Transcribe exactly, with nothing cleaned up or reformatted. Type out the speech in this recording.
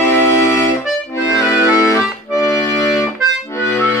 (no speech)